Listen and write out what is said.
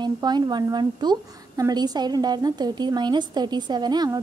9.112. നമ്മൾ ഈ സൈഡ് ഉണ്ടായിരുന്ന -37 അങ്ങോട്ട്.